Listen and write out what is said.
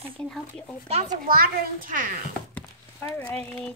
I can help you open That's it. Watering can. Alright.